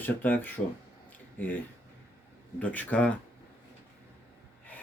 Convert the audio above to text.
Так, що дочка.